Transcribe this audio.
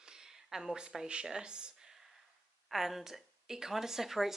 and more spacious, and it kind of separates